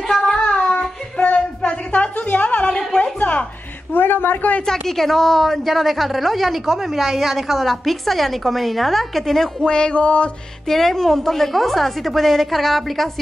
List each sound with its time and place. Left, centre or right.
0.1 s child singing: centre
1.6 s a sound: left
3.9 s speech: left
4.6 s a woman's voice: centre
9.7 s a sound: centre
10.7 s a woman's voice: centre